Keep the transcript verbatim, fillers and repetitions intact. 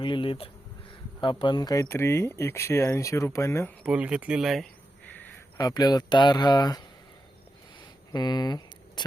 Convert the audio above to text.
लागलेले आहेत. आपण काहीतरी एकशे ऐंशी रुपयानं पोल घेतलेला आहे. आपल्याला तार हा.